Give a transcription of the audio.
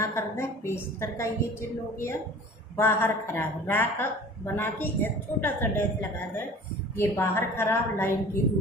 कर दें, पेस्तर का ये चिन्ह हो गया, बाहर खराब, रा का बना के एक छोटा सा डैश लगा दें, ये बाहर खराब लाइन के।